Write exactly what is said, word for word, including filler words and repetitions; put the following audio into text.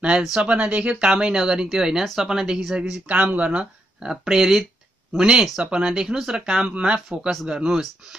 सपना देख्यो कामै नगर्ने त्यो होइन, सपना देखिसकेपछि काम गर्न प्रेरित हुने सपना देख्नुहोस् र काममा फोकस गर्नुहोस्।